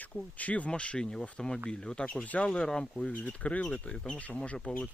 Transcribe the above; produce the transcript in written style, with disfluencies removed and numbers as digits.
Чи в машині, в автомобілі. Отак от взяли рамку і відкрили, тому що може.